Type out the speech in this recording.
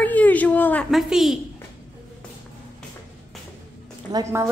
Usual at my feet. Like my